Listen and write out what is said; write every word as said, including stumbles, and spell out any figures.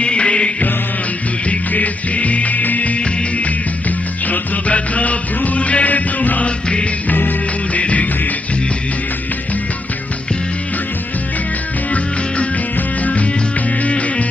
এই গান তো লিখেছি, শত ব্যথা ভুলে তোমাকে মনে রেখেছি।